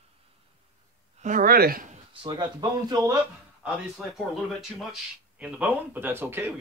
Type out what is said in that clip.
Alrighty, so I got the bone filled up. Obviously, I poured a little bit too much in the bone, but that's okay. We